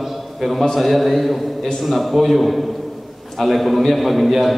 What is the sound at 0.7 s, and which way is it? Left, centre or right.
A man's voice, centre.